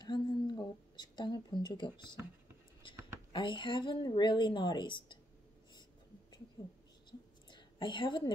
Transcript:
하는 거 식당을 본 적이 없어. I haven't really noticed. 본 적이 없어. I haven't.